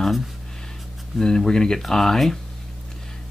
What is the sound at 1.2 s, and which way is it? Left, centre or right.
Speech, centre.